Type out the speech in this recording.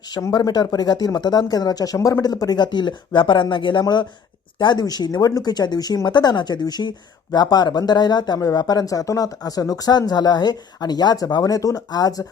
100 metre परिघातील मतदान केंद्राच्या 100 metre परिघातील व्यापाऱ्यांना गेल्यामुळं त्या दिवशी, निवडणुकीच्या दिवशी, मतदानाच्या दिवशी व्यापार बंद राहिला. त्यामुळे व्यापाऱ्यांचं अतोनात असं नुकसान झालं आहे आणि याच भावनेतून आज.